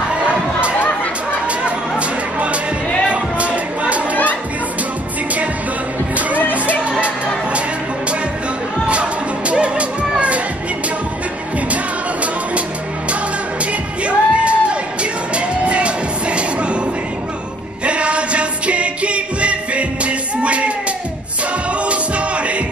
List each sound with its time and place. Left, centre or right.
0.7 s chatter: left
2.0 s a sound: right
3.1 s music: right
6.5 s music: right
9.5 s music: right
14.0 s music: right
17.8 s music: right
21.8 s music: right